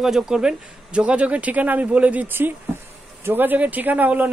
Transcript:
যোগাযোগ করবেন। যোগাযোগের ঠিকানা আমি বলে দিচ্ছি। যোগাযোগের ঠিকানা হলো